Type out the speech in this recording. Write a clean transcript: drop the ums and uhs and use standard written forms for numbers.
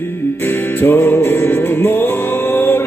저.